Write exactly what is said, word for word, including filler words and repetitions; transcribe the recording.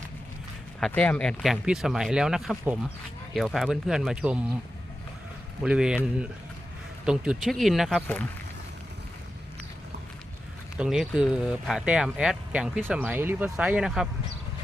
ผาแต้ม and แก่งพิสมัยแล้วนะครับผม เดี๋ยวพาเพื่อนๆมาชม บริเวณ ตรงจุดเช็คอินนะครับผม ตรงนี้คือผาแต้ม at แก่งพิสมัยริเวอร์ไซด์นะครับ